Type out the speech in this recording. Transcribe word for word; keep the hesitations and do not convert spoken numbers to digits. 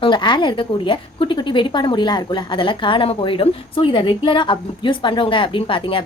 உங்க ஹேர்ல இருக்கக்கூடிய குட்டி குட்டி வெடிப்பான முடியெல்லாம் இருக்கும்ல, அதெல்லாம் காணாம போயிடும். ஸோ இதை ரெகுலராக யூஸ் பண்றவங்க அப்படின்னு பார்த்தீங்க.